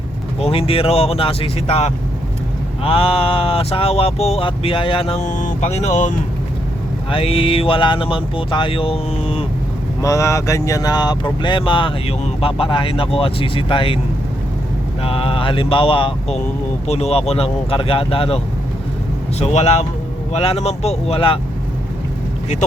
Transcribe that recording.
Kung hindi raw ako nasisita. Sa awa po at biyaya ng Panginoon ay wala naman po tayong mga ganyan na problema, yung paparahin ako at sisitahin na halimbawa kung puno ako ng kargada, ano. So wala naman po, wala. Ito.